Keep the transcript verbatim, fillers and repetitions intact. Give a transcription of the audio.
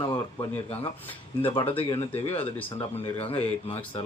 Work பண்ணியிருக்காங்க. இந்த படத்துக்கு என்ன தேவையோ அதை டீசெண்டாக பண்ணியிருக்காங்க. எயிட் மார்க்ஸ் தரலாம்.